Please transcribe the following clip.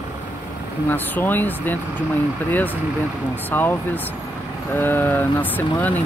Com ações dentro de uma empresa em Bento Gonçalves, na semana em